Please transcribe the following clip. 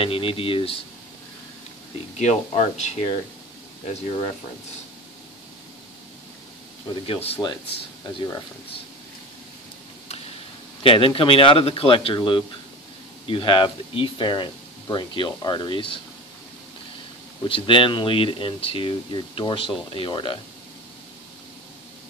You need to use the gill arch here as your reference, or the gill slits as your reference. Okay, then coming out of the collector loop, you have the efferent branchial arteries, which then lead into your dorsal aorta.